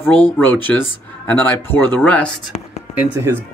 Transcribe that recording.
Roaches, and then I pour the rest into his